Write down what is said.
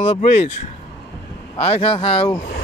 The bridge, I can have.